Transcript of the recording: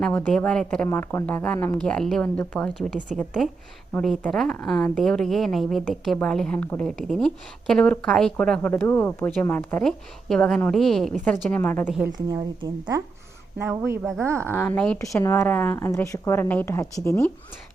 ನಾವು ದೇವಾಲಯ ಥರ ಮಾಡಿಕೊಂಡಾಗ ನಮಗೆ ಅಲ್ಲಿ ಒಂದು ಪಾಸಿಟಿವಿಟಿ ಸಿಗುತ್ತೆ. ನೋಡಿ, ಈ ಥರ ದೇವರಿಗೆ ನೈವೇದ್ಯಕ್ಕೆ ಬಾಳೆಹಣ್ಣು ಕೂಡ ಇಟ್ಟಿದ್ದೀನಿ. ಕೆಲವರು ಕಾಯಿ ಕೂಡ ಹೊಡೆದು ಪೂಜೆ ಮಾಡ್ತಾರೆ. ಇವಾಗ ನೋಡಿ, ವಿಸರ್ಜನೆ ಮಾಡೋದು ಹೇಳ್ತೀನಿ ಯಾವ ರೀತಿ ಅಂತ. ನಾವು ಇವಾಗ ನೈಟು ಶನಿವಾರ ಅಂದರೆ ಶುಕ್ರವಾರ ನೈಟು ಹಚ್ಚಿದ್ದೀನಿ.